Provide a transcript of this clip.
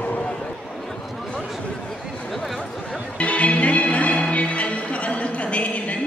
النجمة المتألقة دائما.